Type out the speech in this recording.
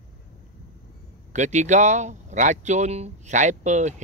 Ketiga, racun cypermethrin.